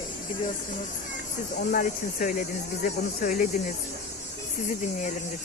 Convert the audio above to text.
Biliyorsunuz siz onlar için söylediniz, bize bunu söylediniz. Sizi dinleyelim lütfen.